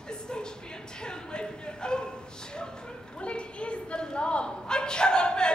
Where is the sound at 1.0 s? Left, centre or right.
Left.